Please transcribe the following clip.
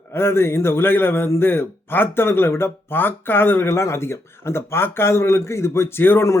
அதாவது இந்த உலகில் வந்து பார்த்தவர்களை விட பார்க்காதவர்கள் தான் அதிகம். அந்த பார்க்காதவர்களுக்கு இது போய் சேரணும்.